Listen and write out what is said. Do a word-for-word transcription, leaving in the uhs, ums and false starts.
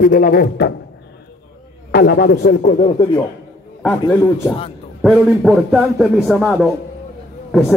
La botan. Alabado sea el Cordero de Dios. Aleluya. Pero lo importante, mis amados, que se